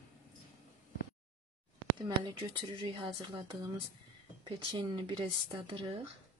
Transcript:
Deməli, götürürük hazırladığımız peçenini biraz isladırıq.